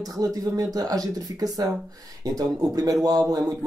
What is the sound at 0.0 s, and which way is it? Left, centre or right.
Speech, right.